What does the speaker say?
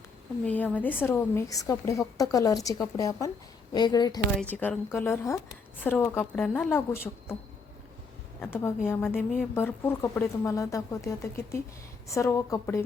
मी यामध्ये सर्व मिक्स कपडे, फक्त कलरचे कपडे आपण वेगळे ठेवायचे, कारण कलर हा सर्व कपड्यांना लागू शकतो. आता बघा, यामध्ये मी भरपूर कपडे तुम्हाला दाखवते. आता किती सर्व कपडे.